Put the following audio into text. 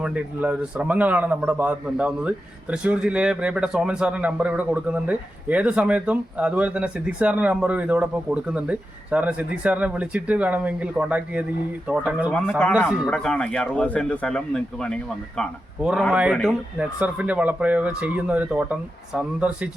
വേണ്ടിയിട്ടുള്ള ഒരു ശ്രമങ്ങളാണ് നമ്മുടെ ഭാഗത്ത് നിന്ന് ഉണ്ടാവുന്നത്. തൃശ്ശൂർ ജില്ലയിലെ പ്രിയപ്പെട്ട സോമൻ സാറിന്റെ നമ്പർ ഇവിടെ കൊടുക്കുന്നുണ്ട്. ഏത് സമയത്തും. അതുപോലെ തന്നെ സിദ്ദിഖ് സാറിന്റെ നമ്പറും ഇതോടൊപ്പം കൊടുക്കുന്നുണ്ട്. സിദ്ദിഖ് സാറിനെ വിളിച്ചിട്ട് വേണമെങ്കിൽ കോൺടാക്ട് ചെയ്ത് ഈ തോട്ടങ്ങൾ വന്ന് കാണാം, ഇവിടെ കാണാം. ഈ 60 സെന്റ് സ്ഥലം നിങ്ങൾക്ക് വേണമെങ്കിൽ വന്ന് കാണാം. പൂർണ്ണമായിട്ടും നെറ്റ്സർഫിന്റെ വളപ്രയോഗം ചെയ്യുന്ന ഒരു തോട്ടം സന്ദർശിച്ച്.